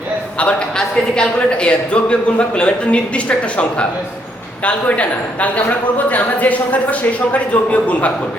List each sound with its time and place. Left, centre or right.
0.3 s a man's voice: centre